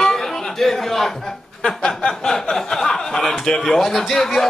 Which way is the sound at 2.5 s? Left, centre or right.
Centre.